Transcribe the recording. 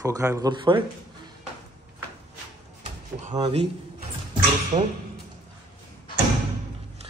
فوق هاي الغرفة، وهذه غرفة.